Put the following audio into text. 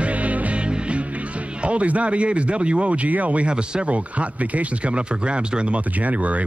Oldies 98 is WOGL. We have several hot vacations coming up for grabs during the month of January.